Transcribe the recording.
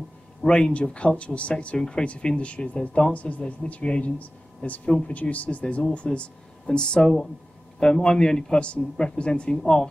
range of cultural sector and creative industries. There's dancers, there's literary agents, there's film producers, there's authors, and so on. I'm the only person representing our